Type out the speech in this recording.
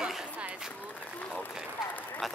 Size. Okay. I